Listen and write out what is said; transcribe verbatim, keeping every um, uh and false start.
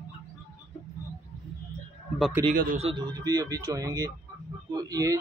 बकरी का दोस्तों दूध भी अभी चोएंगे। तो ये।